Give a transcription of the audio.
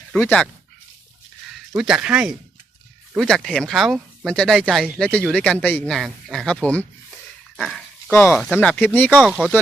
รู้จักให้ รู้จักแถมเขามันจะได้ใจและจะอยู่ด้วยกันไปอีกนานครับผม ก็สำหรับคลิปนี้ก็ขอตัว